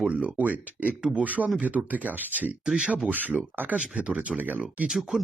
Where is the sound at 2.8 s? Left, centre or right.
Right.